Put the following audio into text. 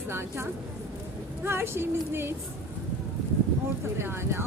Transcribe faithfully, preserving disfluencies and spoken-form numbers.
Zaten. Her şeyimiz net. Ortada yani.